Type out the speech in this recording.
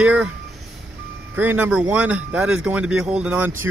Here, crane number 1, that is going to be holding on to